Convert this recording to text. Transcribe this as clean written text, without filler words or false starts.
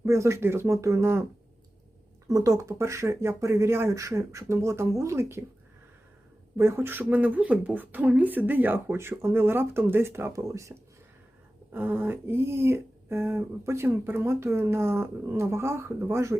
Бо я завжди розмотую на моток. По-перше, я перевіряю, чи, щоб не було там вузликів, бо я хочу, щоб в мене вузлик був в тому місці, де я хочу, а не раптом десь трапилося. І потім перемотую на вагах, важу.